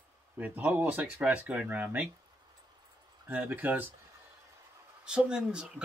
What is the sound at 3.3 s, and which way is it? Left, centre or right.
Speech, right.